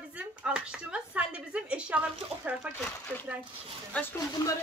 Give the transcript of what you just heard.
Bizim alkışçımız, sen de bizim eşyalarımızı o tarafa götüren kişisin. Aşkım, bunları.